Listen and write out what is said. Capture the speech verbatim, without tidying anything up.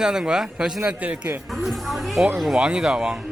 하는 거야? 변신할 때 이렇게. 어, 이거 왕이다, 왕.